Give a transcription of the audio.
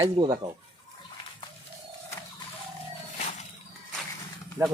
সাইজগুলো দেখাও। দেখো।